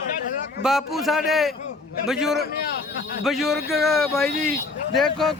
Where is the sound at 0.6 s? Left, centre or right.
Centre.